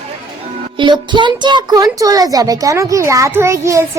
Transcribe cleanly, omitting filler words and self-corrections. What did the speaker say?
Lakshmi aunty এখন চলে যাবে, কেন কি রাত হয়ে গিয়েছে।